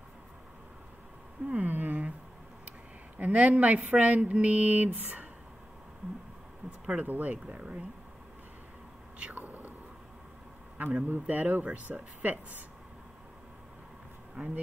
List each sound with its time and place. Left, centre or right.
1.5 s a sound: right
3.2 s speech: right
7.0 s speech: right
9.2 s a sound: right
10.8 s speech: right
14.3 s speech: right